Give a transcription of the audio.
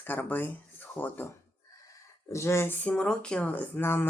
Скарби Сходу. Вже 7 років з нами.